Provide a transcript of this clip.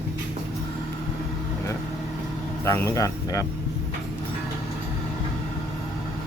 นะ ดังเหมือนกันนะครับ